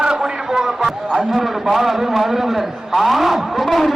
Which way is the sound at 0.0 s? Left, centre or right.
Right.